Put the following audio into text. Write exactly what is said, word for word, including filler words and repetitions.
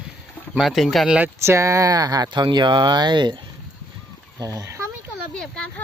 มาถึงกันแล้วจ้า หาดทองย้อย อ่า เขามีกฎระเบียบการเข้า